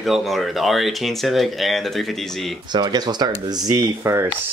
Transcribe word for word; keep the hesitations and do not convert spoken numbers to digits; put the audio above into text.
Built motor, the R eighteen Civic and the three fifty Z. So I guess we'll start with the Z first.